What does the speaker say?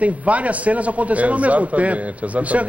Tem várias cenas acontecendo ao mesmo tempo. Exatamente. Isso é